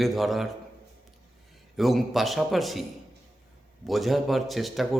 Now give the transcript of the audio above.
ধরার এবং পাশাপাশি বোঝাবার চেষ্টা।